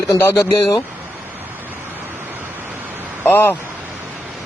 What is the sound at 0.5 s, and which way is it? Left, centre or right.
Speech, left.